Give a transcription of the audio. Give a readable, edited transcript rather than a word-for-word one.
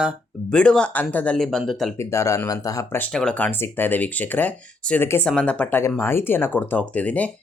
ಬಿಡುವ ಹಂತದಲ್ಲಿ ಬಂದು ತಲುಪಿದ್ದಾರೋ ಅನ್ನುವಂತಹ ಪ್ರಶ್ನೆಗಳು ಕಾಣಸಿಗ್ತಾ ಇದೆ ವೀಕ್ಷಕರೇ. ಸೊ ಇದಕ್ಕೆ ಸಂಬಂಧಪಟ್ಟಾಗೆ ಮಾಹಿತಿಯನ್ನು ಕೊಡ್ತಾ ಹೋಗ್ತಿದ್ದೀನಿ.